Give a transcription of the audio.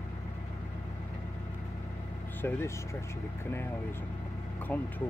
So this stretch of the canal is a contour.